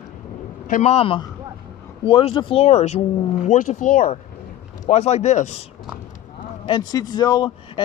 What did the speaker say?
Hey, Mama, where's the floors? Where's the floor? Why it's like this? And seats all.